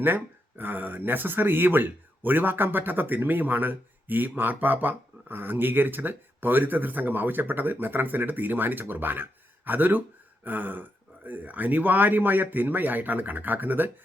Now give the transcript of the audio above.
പിന്നെ necessary evil, ഒഴിവാക്കാൻ പറ്റാത്ത തിന്മയുമാണ് ഈ മാർപ്പാപ്പ അംഗീകരിച്ചത്, പൗരത്വ സംഘം ആവശ്യപ്പെട്ടത്, മെത്രാൻ സെനറ്റ് തീരുമാനിച്ച കുർബാന. അതൊരു അനിവാര്യമായ തിന്മയായിട്ടാണ് കണക്കാക്കുന്നത്.